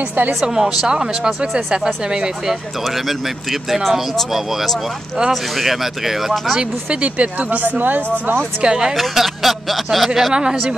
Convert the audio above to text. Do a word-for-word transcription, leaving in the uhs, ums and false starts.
Installé sur mon char, mais je pense pas que ça, ça fasse le même effet. T'auras jamais le même trip des poumons que tu vas avoir à soir. Ah. C'est vraiment très hot, là. J'ai bouffé des Pepto-Bismol, c'est bon, c'est correct? J'en ai vraiment mangé.